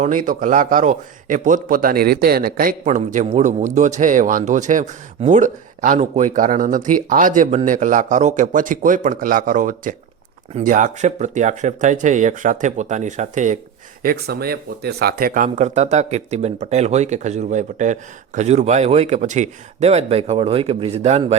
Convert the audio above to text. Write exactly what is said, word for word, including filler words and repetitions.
નહીં તો કલાકારો એ પોતપોતાની રીતે અને કંઈક પણ જે મૂળ મુદ્દો છે એ વાંધો છે, મૂળ આનું કોઈ કારણ નથી. આ જે બંને કલાકારો કે પછી કોઈ પણ કલાકારો વચ્ચે જે આક્ષેપ પ્રત્યાક્ષેપ થાય છે, એક સાથે પોતાની સાથે એક એક સમયે પોતે સાથે કામ કરતા હતા. કીર્તિબેન પટેલ હોય કે ખજૂરભાઈ પટેલ ખજૂરભાઈ હોય કે પછી દેવાજભાઈ ખવડ હોય કે બ્રિજદાનભાઈ.